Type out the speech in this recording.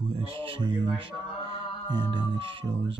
Exchange, and then it shows.